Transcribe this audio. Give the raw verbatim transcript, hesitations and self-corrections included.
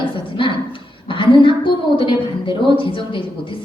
있었지만 많은 학부모들의 반대로 제정되지 못했습니다.